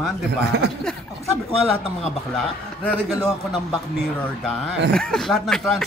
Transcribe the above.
Di ba? Ako sabi ko nga lahat ng mga bakla, reregaluhan ko ng back mirror dan. Lahat ng trans.